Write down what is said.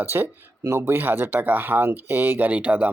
আছে। 90,000 টাকা হাঙ্ক এই গাড়িটা দাম।